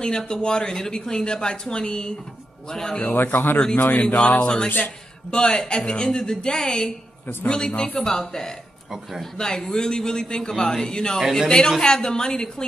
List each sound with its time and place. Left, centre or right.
0.0 s speech: centre
3.0 s a man's voice: left
3.5 s speech: left
4.6 s a man's voice: left
5.3 s speech: centre
11.1 s speech: centre
11.4 s speech: centre